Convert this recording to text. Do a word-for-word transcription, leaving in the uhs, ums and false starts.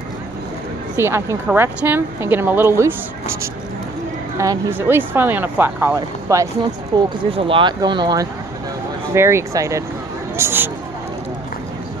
See, I can correct him and get him a little loose. And he's at least finally on a flat collar. But he wants to pull because there's a lot going on. He's very excited.